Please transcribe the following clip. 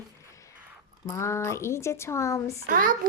Vay, iyice çoğalmışlar. Aa,